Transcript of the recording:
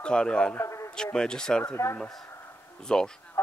Kar yani. Çıkmaya cesaret edilmez. Zor.